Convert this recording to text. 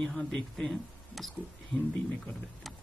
यहाँ देखते हैं, इसको हिंदी में कर देते हैं।